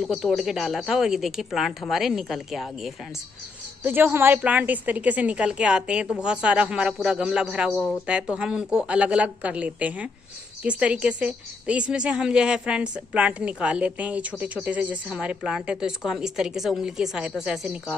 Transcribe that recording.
को तोड़ के डाला था और ये देखिए प्लांट हमारे निकल के आ गए फ्रेंड्स। तो जब हमारे प्लांट इस तरीके से निकल के आते हैं तो बहुत सारा हमारा पूरा गमला भरा हुआ होता है, तो हम उनको अलग अलग कर लेते हैं किस तरीके से। तो इसमें से हम जो है फ्रेंड्स प्लांट निकाल लेते हैं। ये छोटे छोटे से जैसे हमारे प्लांट है तो इसको हम इस तरीके से उंगली की सहायता से ऐसे निकाल।